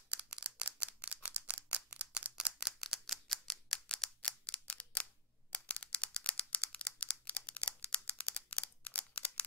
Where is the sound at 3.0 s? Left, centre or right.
Centre.